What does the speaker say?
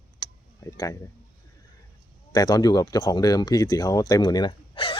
ไปไกลเลย แต่ตอนอยู่กับเจ้าของเดิมพี่กิติเขาเต็มกว่านี้นะ